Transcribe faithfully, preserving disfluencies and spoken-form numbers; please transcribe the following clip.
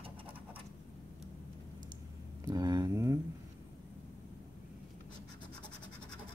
And.